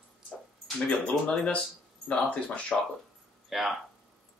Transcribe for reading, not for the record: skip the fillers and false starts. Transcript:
Maybe a little nuttiness. No, I don't taste much chocolate. Yeah.